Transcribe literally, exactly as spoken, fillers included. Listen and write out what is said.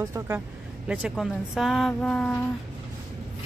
Esto acá, leche condensada.